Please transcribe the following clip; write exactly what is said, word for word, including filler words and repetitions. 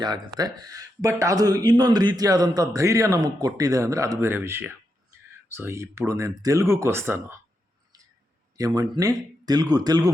ಆಗುತ್ತೆ. ಬಟ್ ಅದು ಇನ್ನೊಂದು ರೀತಿಯಾದಂಥ ಧೈರ್ಯ ನಮಗೆ ಕೊಟ್ಟಿದೆ ಅಂದರೆ ಅದು ಬೇರೆ ವಿಷಯ. సో ఇప్పుడు నేను తెలుగుకు వస్తాను. ఏమంటే తెలుగు తెలుగు.